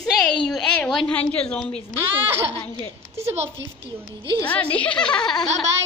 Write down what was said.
Say you add 100 zombies. This is 100. This is about 50 only. This is so simple. Bye bye.